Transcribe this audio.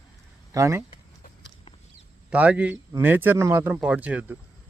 కానీ తాగి నేచర్ని మాత్రం పాడు చేయొద్దు.